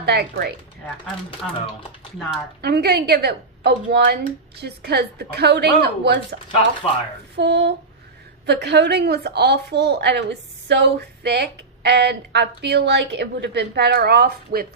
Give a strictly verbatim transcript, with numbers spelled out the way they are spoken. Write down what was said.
That great. Yeah, I'm, I'm So. not. I'm gonna give it a one just because the coating Whoa, was shots fired. awful. The coating was awful and it was so thick, and I feel like it would have been better off with